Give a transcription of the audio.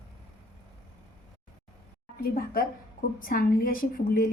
आपली भाकर खूप चांगली अशी फुगलेली.